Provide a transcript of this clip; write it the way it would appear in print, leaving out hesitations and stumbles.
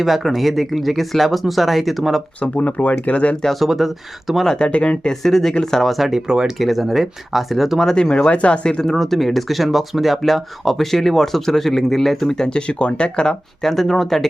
व्याकरण हे देखील जे काही सिलेबसनुसार आहे ते तुम्हाला संपूर्ण प्रोव्हाइड केलं जाईल. त्यासोबतच तुम्हाला त्या ठिकाणी टेस्ट सिरीज देखील सर्वांसाठी प्रोव्हाइड केले जाणार आहे असेल. जर तुम्हाला ते मिळवायचं असेल तर मित्रांनो, तुम्ही डिस्क्रिप्शन बॉक्समध्ये आपल्या ऑफिशियली व्हॉट्सअप सर्व्हिसची लिंक दिली आहे, तुम्ही त्यांच्याशी कॉन्टॅक्ट करा. त्यानंतर मित्रांनो, त्या ठिकाणी.